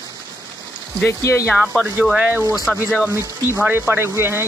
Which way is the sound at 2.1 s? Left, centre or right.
Centre.